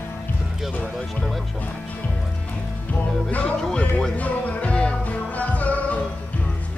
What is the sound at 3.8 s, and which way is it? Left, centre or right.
Music, left.